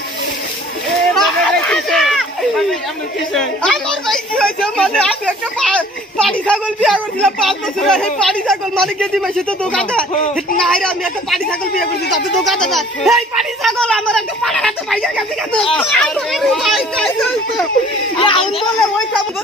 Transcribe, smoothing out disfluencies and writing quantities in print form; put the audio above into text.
আমার ভাই কি হয়েছে মানে আমি একটা পাড়ি ছাগল বিয়া করছিলাম 5 বছর। এই পাড়ি ছাগল মানে গেদি মাসে তো দোকান দেয় না, আমি একটা পাড়ি ছাগল বিয়া করছি তাতে দোকান দেয়। এই পাড়ি ছাগল আমার একটা পাড়া হাতে পাইয়া গেছে। এখন বলে ওই।